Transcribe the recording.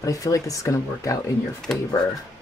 But I feel like this is going to work out in your favor.